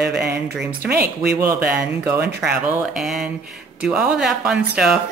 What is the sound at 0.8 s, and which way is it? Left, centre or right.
Speech, right.